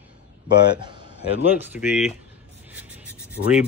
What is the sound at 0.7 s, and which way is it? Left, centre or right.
Speech, centre.